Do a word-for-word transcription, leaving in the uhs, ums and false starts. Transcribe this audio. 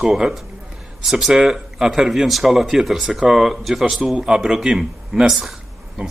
Sepse atëherë vjen shkalla tjetër, se ka gjithashtu abrogim, nesh.